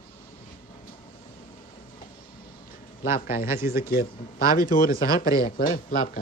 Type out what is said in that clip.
ลาบไก่ไทยศรีสะเกษปลาวิทูลใส่ฮอดปลาแดกเลยลาบไก่